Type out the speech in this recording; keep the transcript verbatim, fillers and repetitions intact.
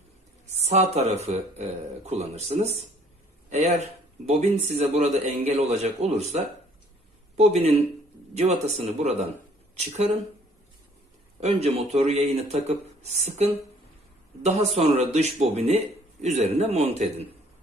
Sağ tarafı e, kullanırsınız. Eğer bobin size burada engel olacak olursa bobinin cıvatasını buradan çıkarın. Önce motoru yayını takıp sıkın. Daha sonra dış bobini üzerine monte edin.